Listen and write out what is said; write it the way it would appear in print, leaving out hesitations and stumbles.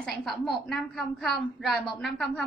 Sản phẩm 1500. Rồi 1500.